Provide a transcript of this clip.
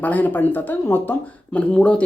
బలహీనపడిన తర్వాత మొత్తం మనకు మూడవ.